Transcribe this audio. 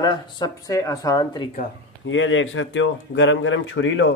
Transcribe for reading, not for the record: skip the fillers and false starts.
ना सबसे आसान तरीका ये देख सकते हो, गरम गरम छुरी लो।